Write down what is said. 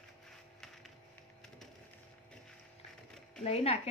Lấy là cái.